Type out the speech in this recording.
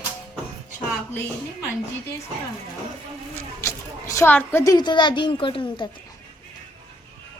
షాక్లు మంచి చేసుకోవాలి. షార్ప్గా దిగుతుంది అది, ఇంకోటి ఉంటుంది.